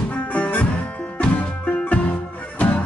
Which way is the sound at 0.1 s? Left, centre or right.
Left.